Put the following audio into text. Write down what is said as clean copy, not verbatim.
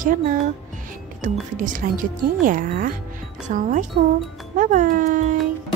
Channel. Ditunggu video selanjutnya ya. Assalamualaikum, bye-bye.